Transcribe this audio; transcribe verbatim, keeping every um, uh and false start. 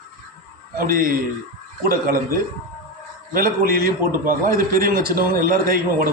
அப்படி கூட கலந்து விளக்கு ஒளியிலையும் போட்டு பார்க்கலாம். இது பெரியவங்க சின்னவங்க எல்லார் கைக்குமே ஓட.